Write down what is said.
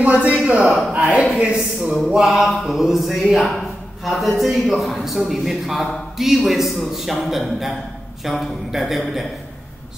因为这个 x、y 和 z 啊，它在这一个函数里面，它地位是相等的、相同的，对不对？